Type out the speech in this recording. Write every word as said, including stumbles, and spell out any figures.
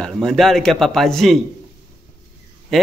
Mandala que é papazinho?